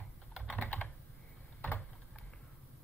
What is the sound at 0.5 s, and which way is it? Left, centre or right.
Computer keyboard, left.